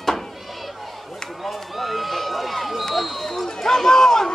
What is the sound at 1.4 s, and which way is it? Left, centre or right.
Run, centre.